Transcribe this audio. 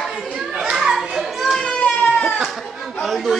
Happy New Year!